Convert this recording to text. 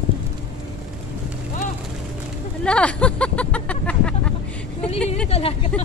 Hala. Huli talaga.